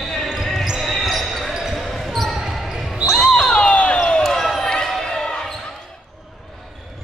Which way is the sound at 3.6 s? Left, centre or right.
Left.